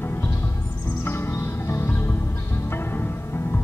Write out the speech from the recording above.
(no speech)